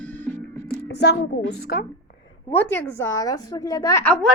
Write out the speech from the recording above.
Загрузка. Вот як зараз виглядає. А вот.